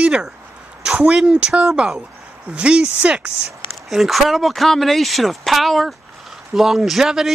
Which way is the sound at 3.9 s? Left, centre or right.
Centre.